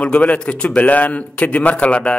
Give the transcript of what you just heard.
Goboleedka Jubbaland kadib marka la.